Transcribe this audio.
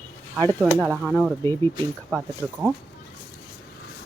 அடுத்து வந்து அழகான ஒரு பேபி பிங்க் பார்த்துட்ருக்கோம்.